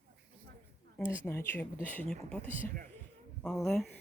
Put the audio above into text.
Не знаю, чи я буду сьогодні купатися, але.